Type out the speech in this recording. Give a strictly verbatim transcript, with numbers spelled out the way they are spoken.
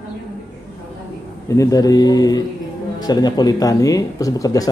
Ini dari misalnya Politani, terus bekerja.